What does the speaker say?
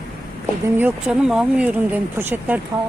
Dedim yok canım almıyorum dedim. Poşetler pahalı.